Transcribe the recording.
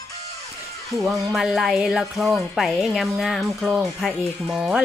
พวงมาลัยละคล้องไปงามๆ คล้องพระเอกหมอ